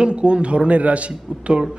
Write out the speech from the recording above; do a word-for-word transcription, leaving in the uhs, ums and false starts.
কোন ধরনের রাশি? উত্তর।